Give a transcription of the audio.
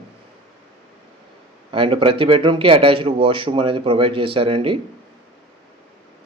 And ప్రతి బెడ్రూమ్కి attached washroom అనేది ప్రొవైడ్ చేశారండి.